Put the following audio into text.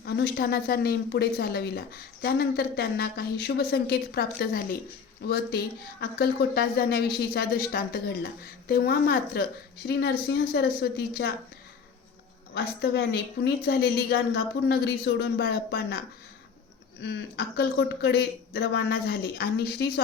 अनुष्ठानाचा name पुढे चालविला. त्यानंतर त्यांना काही शुभ संकेत प्राप्त झाले व ते अक्कलकोटास जाण्याविषयीचा दृष्टांत घडला. तेव्हा मात्र श्री नरसिंह सरस्वतीच्या वास्तव्याने पुनीत झालेली गाणगापूर नगरी सोडून बाळप्पांना अक्कलकोटकडे रवाना झाले आणि श्री.